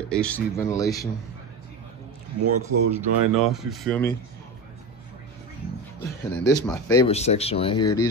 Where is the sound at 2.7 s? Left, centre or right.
Right.